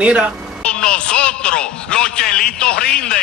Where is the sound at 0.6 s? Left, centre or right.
Centre.